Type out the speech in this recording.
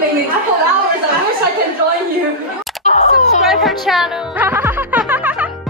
In a couple of hours, I wish I can join you. Subscribe her channel.